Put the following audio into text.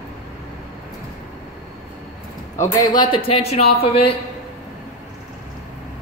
Okay, let the tension off of it.